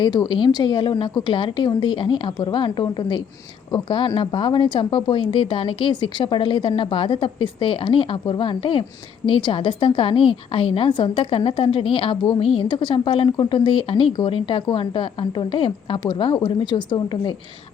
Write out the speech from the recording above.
లేదు, ఏం చేయాలో నాకు క్లారిటీ ఉంది అని అపూర్వ అంటూ ఉంటుంది. ఒక నా భావని చంపబోయింది, దానికి శిక్ష పడలేదన్న బాధ తప్పిస్తే అని అపూర్వ అంటే, నీ చాదస్తం కానీ అయినా సొంత కన్న తండ్రిని ఆ భూమి ఎందుకు చంపాలనుకుంటుంది అని గోరింటాకు అంటుంటే అపూర్వ ఉరిమి చూస్తూ ఉంటుంది.